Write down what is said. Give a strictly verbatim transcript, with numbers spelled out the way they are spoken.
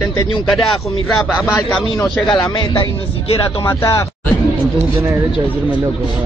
Entendí un carajo, mi rap va al camino, llega a la meta y ni siquiera toma tajo. Entonces tenés derecho a decirme loco.